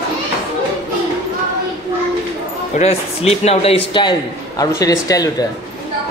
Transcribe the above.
ওটা স্লিপ না, ওটা স্টাইল, আরুষের স্টাইল ওটা।